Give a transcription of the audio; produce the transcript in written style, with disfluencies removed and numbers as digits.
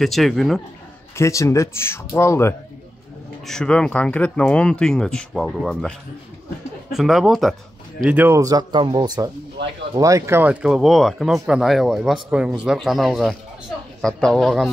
Кечээ күнү кечинде түшүп калды. Түшүп эми конкретно 10 тыйынга түшүп калды, туугандар. Ушундай болуп атат. Видеобуз жаккан болсо, лайковать кылып, ооба, кнопканы аябай басып коюңуздар, каналга катталбаган.